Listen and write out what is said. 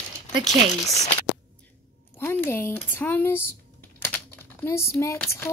The case. One day, Thomas met.